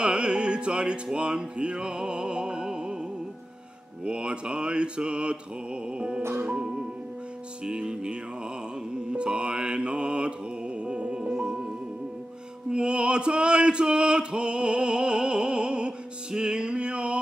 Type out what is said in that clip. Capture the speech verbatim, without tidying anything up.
在的船票，我在这头，新娘在那头。我在这头，新娘。